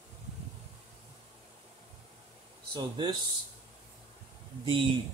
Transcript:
So this, the